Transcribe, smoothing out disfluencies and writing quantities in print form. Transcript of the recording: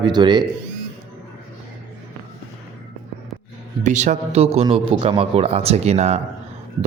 ভিতরে বিষাক্ত কোনো পোকামাকড় আছে কিনা।